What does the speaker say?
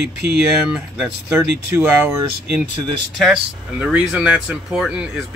p.m. That's 32 hours into this test. And the reason that's important is